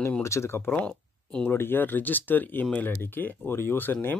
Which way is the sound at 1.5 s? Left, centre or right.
Left.